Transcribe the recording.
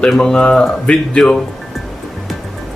Tay mga video.